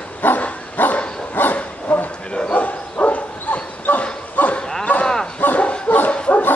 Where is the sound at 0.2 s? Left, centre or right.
Left.